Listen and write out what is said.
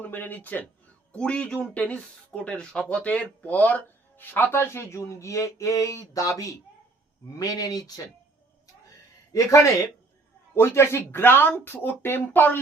মেনে নিচ্ছেন। 20 June tennis কোর্টের শপথের পর 27শে জুন গিয়ে এই দাবি মেনে নিচ্ছেন। এখানে ঐতিহাসিক গ্রান্ট ও টেম্পার।